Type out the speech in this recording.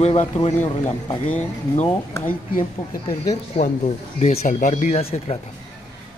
Llueva, truene o relampaguee, no hay tiempo que perder cuando de salvar vidas se trata.